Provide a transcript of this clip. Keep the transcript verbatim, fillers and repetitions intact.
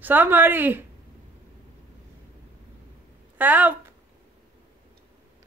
Somebody! Help!